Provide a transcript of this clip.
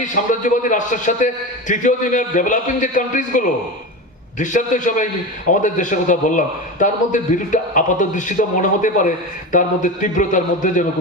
সাম্রাজ্যবাদী রাষ্ট্রের সাথে তৃতীয় দুনিয়ার ডেভেলপিং যে কান্ট্রিজগুলো, দৃষ্টান্ত হিসাবে আমি আমাদের দেশের কথা বললাম, তার মধ্যে বিরূপটা আপাত দৃষ্টিতে মনে হতে পারে, তার মধ্যে তীব্রতার মধ্যে যেন।